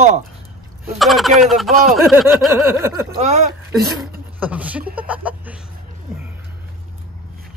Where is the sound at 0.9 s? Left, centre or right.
Centre.